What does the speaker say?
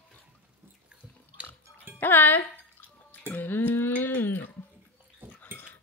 Chắc ơi.